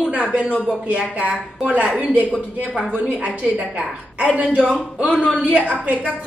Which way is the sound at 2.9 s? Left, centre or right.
Centre.